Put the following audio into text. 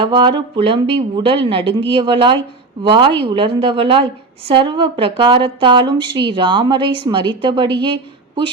பலவாறு புலம்பி உடல் நடுங்கியவளாய் வாய் உலர்ந்தவளாய் சர்வ பிரகாரத்தாலும் ஸ்ரீராமரை ஸ்மரித்தபடியே.